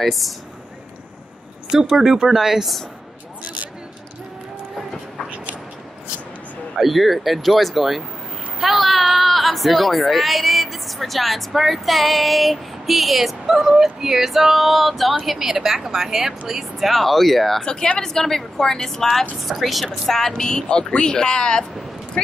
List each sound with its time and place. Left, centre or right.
0.0 s speech: centre
1.7 s a woman's voice: centre
6.8 s speech: centre
15.2 s a woman's voice: centre
16.9 s speech: centre
17.6 s a woman's voice: left
20.4 s speech: centre